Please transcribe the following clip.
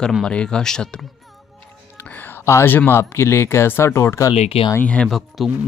कर मरेगा शत्रु। आज हम आपके लिए एक ऐसा टोटका लेके आई हैं भक्तों,